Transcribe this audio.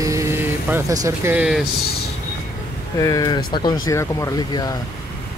Y parece ser que está considerado como reliquia.